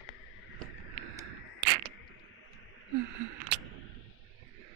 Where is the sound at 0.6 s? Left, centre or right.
Right.